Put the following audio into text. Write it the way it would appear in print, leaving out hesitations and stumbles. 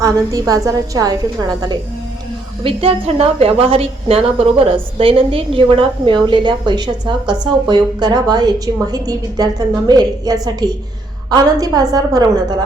आनंदी बाजाराचे आयोजन करण्यात आले. विद्यार्थ्यांना व्यावहारिक ज्ञानाबरोबरच दैनंदिन जीवनात मिळवलेल्या पैशाचा कसा उपयोग करावा याची माहिती विद्यार्थ्यांना मिळेल यासाठी आनंदी बाजार भरवण्यात आला.